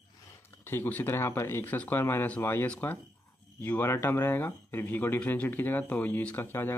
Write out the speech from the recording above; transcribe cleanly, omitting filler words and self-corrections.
ठीक उसी तरह यहाँ पर x square minus y square u वाला टर्म रहेगा, फिर वी को डिफ्रेंशिएट कीजिएगा तो यू इसका क्या हो जाएगा?